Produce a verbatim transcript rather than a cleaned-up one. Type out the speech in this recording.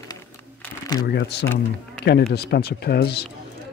Here we got some candy dispenser Pez.